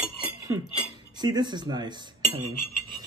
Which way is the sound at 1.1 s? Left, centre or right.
Centre.